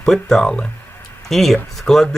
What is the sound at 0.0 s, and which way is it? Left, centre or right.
Speech, centre.